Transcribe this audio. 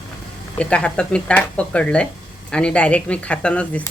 एका हातात मी ताट पकडलंय आणि डायरेक्ट मी खातानाच दिसते.